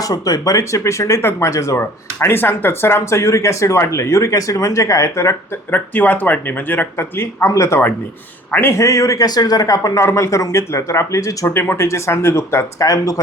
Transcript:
होतोय. बरेचसे पेशंट येतात माझ्याजवळ आणि सांगतात, सर, आमचं युरिक ॲसिड वाढलंय. युरिक ॲसिड म्हणजे काय? तर रक्तिवात वाढणे, म्हणजे रक्तातली आम्लता वाढणे. आणि हे युरिक ॲसिड जर का आपण नॉर्मल करून घेतलं तर आपले जे छोटे मोठे जे सांधे दुखतात, कायम दुखत.